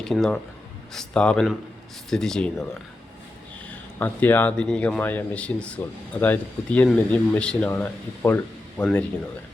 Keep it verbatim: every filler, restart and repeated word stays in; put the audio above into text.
സ്ഥാപനം സ്ഥിതി ചെയ്യുന്നത്. അത്യാധുനികമായ മെഷീൻസുകൾ, അതായത് പുതിയ മെഷീനാണ് ഇപ്പോൾ വന്നിരിക്കുന്നത്.